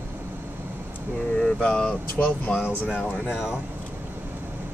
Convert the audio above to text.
We're about 12 miles an hour now.